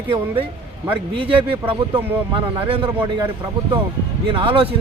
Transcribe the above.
ఉంది. మరి బీజేపీ ప్రభుత్వం, మన నరేంద్ర మోడీ గారి ప్రభుత్వం దీన్ని ఆలోచించాలి.